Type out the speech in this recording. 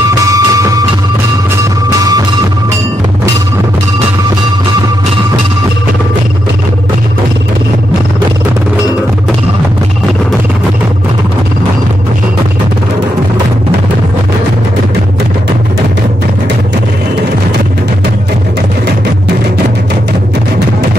(no speech)